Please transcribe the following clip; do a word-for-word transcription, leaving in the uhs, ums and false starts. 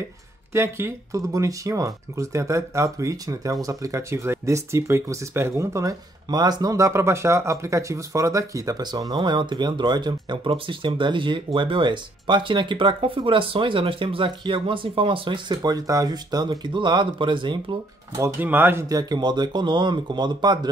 Tem aqui tudo bonitinho, ó. Inclusive tem até a Twitch, né? Tem alguns aplicativos aí desse tipo aí que vocês perguntam, né? Mas não dá pra baixar aplicativos fora daqui, tá, pessoal? Não é uma T V Android, é um próprio sistema da L G, o WebOS. Partindo aqui para configurações, ó, nós temos aqui algumas informações que você pode estar ajustando aqui do lado, por exemplo, modo de imagem, tem aqui o modo econômico, modo padrão.